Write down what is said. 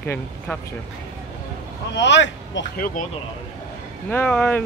Can capture. 阿妹，哇，去到嗰度啦。 Now I'm